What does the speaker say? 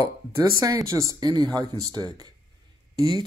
This ain't just any hiking stick. Each